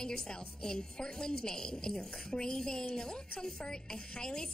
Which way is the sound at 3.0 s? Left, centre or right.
Left.